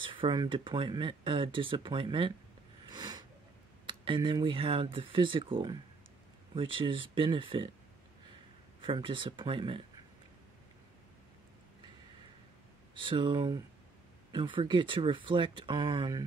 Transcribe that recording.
From disappointment. And then we have the physical, which is benefit from disappointment. So don't forget to reflect on